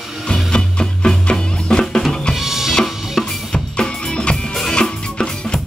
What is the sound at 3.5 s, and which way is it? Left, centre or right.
Music, left.